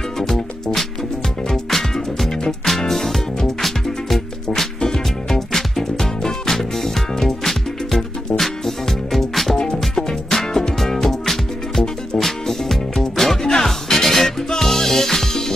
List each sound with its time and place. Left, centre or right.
1.5 s music: centre
4.8 s music: centre
5.5 s music: centre
5.9 s music: centre